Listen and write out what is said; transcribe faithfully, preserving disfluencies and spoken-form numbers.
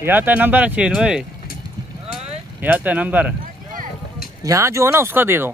या तो नंबर अच्छे भाई, या तो नंबर यहाँ जो है ना उसका दे दो।